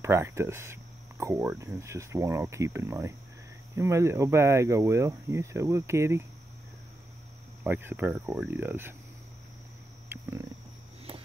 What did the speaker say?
Practice cord. It's just one I'll keep in my little bag. I will. Yes, I will, kitty. Likes the paracord, he does. Right.